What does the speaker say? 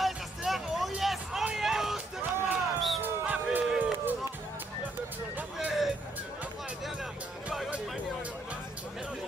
Oh yes! Oh yes!